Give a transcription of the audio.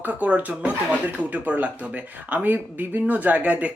করার জন্য তোমাদেরকে উঠে পড়ে লাগতে হবে। আমি বিভিন্ন জায়গায়।